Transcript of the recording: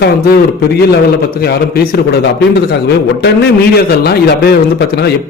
வந்து ஒரு பெரிய லெவலில் பார்த்தீங்கன்னா யாரும் பேசிடக்கூடாது அப்படின்றதுக்காகவே உடனே மீடியாக்கள்லாம் இது அப்படியே வந்து பார்த்தீங்கன்னா.